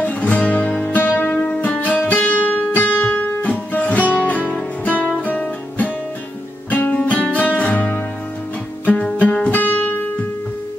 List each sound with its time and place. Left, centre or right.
0.0 s music: centre
1.8 s guitar: left
4.3 s music: left